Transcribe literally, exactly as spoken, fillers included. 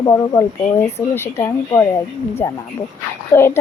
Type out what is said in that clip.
বড় গল্প হয়েছিল, সেটা আমি পরে একদিন জানাবো। তো এটা।